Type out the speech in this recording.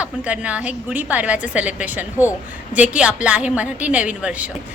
आपण करणार आहे गुढीपाडव्याचं सेलिब्रेशन, हो, जे की आपलं आहे मराठी नवीन वर्ष.